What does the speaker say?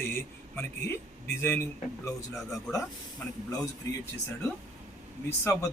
మనకి designing blouse లాగా కూడా మనకి బ్లౌజ్ క్రియేట్ చేశాడు. మిస్ అవ్వద్దు.